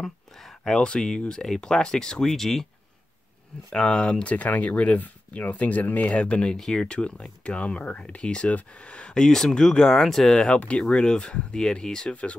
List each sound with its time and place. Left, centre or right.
0.0 s speech: centre
3.7 s speech: centre